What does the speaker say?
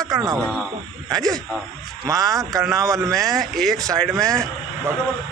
कर्णावल है जी। वहाँ कर्णावल में एक साइड में।